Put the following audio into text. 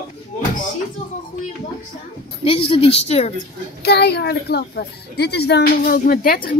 Ik zie toch een goede bak staan? Dit is de Disturbed. Keiharde klappen. Dit is dan ook met 30.